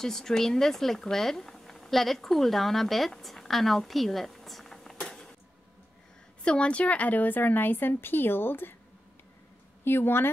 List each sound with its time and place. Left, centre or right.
0.0 s speech: centre
5.0 s a sound: centre
6.4 s a woman's voice: left
9.8 s speech: left